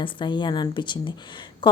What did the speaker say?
వస్తాయి అని అనిపించింది.